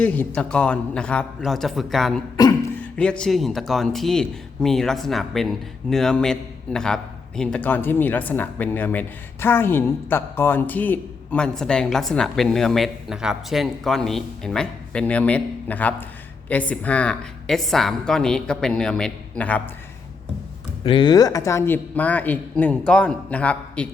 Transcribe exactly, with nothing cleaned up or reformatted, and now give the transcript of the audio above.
ชื่อหินตะกอนนะครับ เราจะฝึกการ เรียกชื่อหินตะกอนที่มีลักษณะเป็นเนื้อเม็ดนะครับ หินตะกอนที่มีลักษณะเป็นเนื้อเม็ด ถ้าหินตะกอนที่มันแสดงลักษณะเป็นเนื้อเม็ดนะครับ เช่นก้อนนี้เห็นไหมเป็นเนื้อเม็ดนะครับ เอส สิบห้า เอส สาม ก้อนนี้ก็เป็นเนื้อเม็ดนะครับ หรืออาจารย์หยิบมาอีกหนึ่งก้อนนะครับอีก